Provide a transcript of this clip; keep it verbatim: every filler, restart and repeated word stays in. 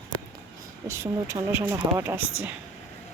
বেশ সুন্দর ঠান্ডা ঠান্ডা হাওয়াটা আসছে।